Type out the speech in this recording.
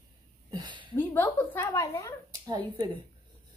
We both was tied right now. How you figure?